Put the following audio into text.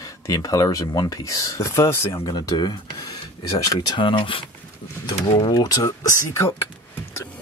The impeller is in one piece. The first thing I'm going to do is actually turn off the raw water seacock.